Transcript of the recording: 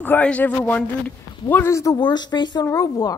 You guys ever wondered what is the worst face on Roblox?